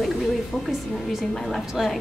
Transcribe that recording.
Like really focusing on using my left leg.